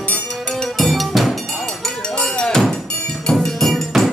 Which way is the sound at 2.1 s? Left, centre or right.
Centre.